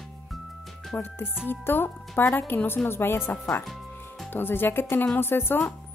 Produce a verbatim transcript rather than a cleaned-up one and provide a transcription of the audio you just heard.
Fuertecito para que no se nos vaya a zafar. Entonces, ya que tenemos eso,